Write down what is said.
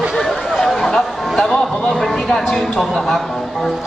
ครับ แต่ว่าผมว่าเป็นที่น่าชื่นชมนะครับ